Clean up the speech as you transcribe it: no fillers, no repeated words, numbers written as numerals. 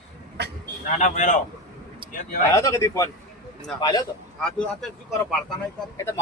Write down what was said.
ના ના, મેળો. પાલ્યો તો કદી ફોન? પાલ્યો તો? આ તો શું કરો, પાડતા નહીં તારે? એ તો.